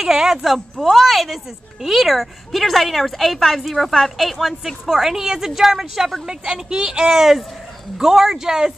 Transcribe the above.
Handsome boy. This is Peter. Peter's ID number is A5058164, and he is a German Shepherd mix, and he is gorgeous.